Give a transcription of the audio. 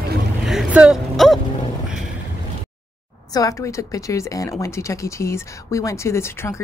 So after we took pictures and went to Chuck E. Cheese, we went to this trunk or